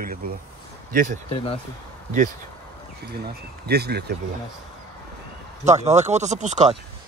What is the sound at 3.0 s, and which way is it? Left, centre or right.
Speech, right.